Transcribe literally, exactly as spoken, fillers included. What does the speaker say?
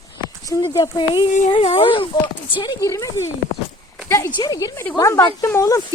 Şimdi depoya gidiyoruz. Oğlum o içeri girmedik. Ya içeri girmedik oğlum. Ben baktım oğlum.